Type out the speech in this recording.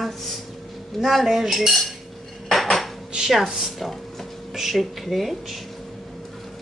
Należy ciasto przykryć.